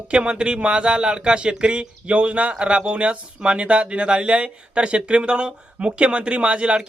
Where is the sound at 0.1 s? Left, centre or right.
Right.